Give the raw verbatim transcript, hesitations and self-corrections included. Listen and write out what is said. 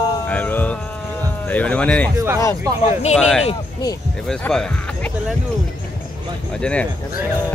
Hai bro. Dari mana-mana ni? Ni ni ni ni. Daripada Spark eh? Macam mana?